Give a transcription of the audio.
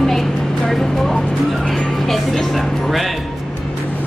Made dough before? No. Okay, so just that bread.